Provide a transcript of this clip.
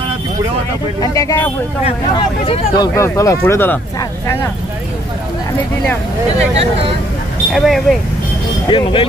आनी ते काय चल चल चला, फुडें चला. सांगा, आमी दिल्या. हे पळय, हे पळय.